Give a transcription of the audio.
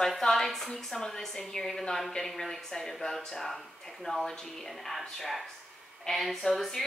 I thought I'd sneak some of this in here, even though I'm getting really excited about technology and abstracts. And so the series